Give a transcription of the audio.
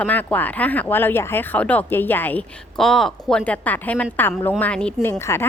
มากกว่า ถ้าหากว่าเราอยากให้เขาดอกใหญ่ ๆ ก็ควรจะตัดให้มันต่ำลงมานิดนึงค่ะถ้า